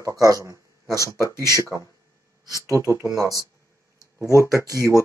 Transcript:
Покажем нашим подписчикам, что тут у нас. Вот такие вот.